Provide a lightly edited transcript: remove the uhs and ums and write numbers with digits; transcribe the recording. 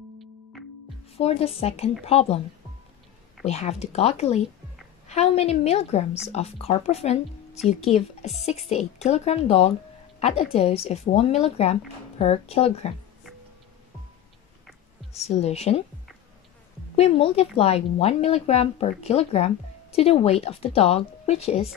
For the second problem, we have to calculate how many milligrams of carprofen do you give a 68 kilogram dog at a dose of 1 milligram per kilogram. Solution: we multiply 1 milligram per kilogram to the weight of the dog, which is